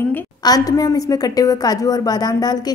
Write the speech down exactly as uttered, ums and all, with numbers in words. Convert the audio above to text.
अंत में हम इसमें कटे हुए काजू और बादाम डाल के।